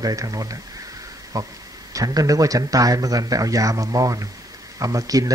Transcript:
อะไรทางโน้นนะ บอกฉันก็นึกว่าฉันตายเหมือนกันไปเอายามาหม้อหนึ่งเอามากิน